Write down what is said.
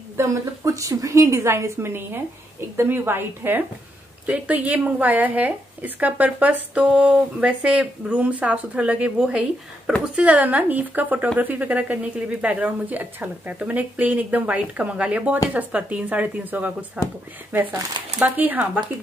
एकदम मतलब कुछ भी डिजाइन इसमें नहीं है, एकदम ही वाइट है। तो एक तो ये मंगवाया है, इसका पर्पस तो वैसे रूम साफ सुथरा लगे वो है ही, पर उससे ज्यादा ना नीव का फोटोग्राफी वगैरह करने के लिए भी बैकग्राउंड मुझे अच्छा लगता है। तो मैंने एक प्लेन एकदम व्हाइट का मंगा लिया, बहुत ही सस्ता, 300-350 का कुछ था तो वैसा। बाकी हाँ, बाकी।